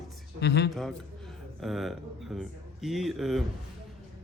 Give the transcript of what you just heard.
Мгм. Так. І